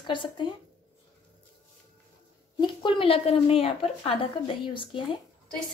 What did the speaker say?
कर सकते हैं। यानी कि कुल मिलाकर हमने यहाँ पर आधा कप दही यूज़ किया है। तो इस